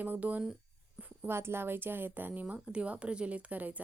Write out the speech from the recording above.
मग 2 वात लावायचे आहेत आणि मग दिवा प्रज्वलित करायचा.